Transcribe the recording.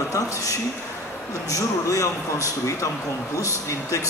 Și în jurul lui am construit, am compus din text.